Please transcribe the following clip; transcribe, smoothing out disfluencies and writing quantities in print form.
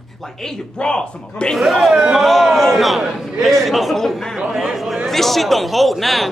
Like Adin Ross, I'm a bang off. No, this shit don't hold nine. This shit don't hold nine.